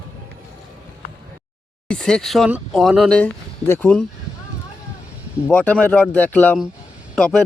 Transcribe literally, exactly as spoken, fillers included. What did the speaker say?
Section অননে দেখুন, বটমের rod দেখলাম, টপের।